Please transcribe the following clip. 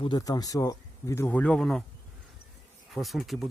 Буде там все відрегульовано. Форсунки будуть.